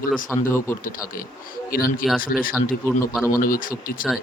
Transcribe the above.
সন্দেহ করতে থাকে। ইরান কি আসলে শান্তিপূর্ণ পারমাণবিক শক্তি চায়?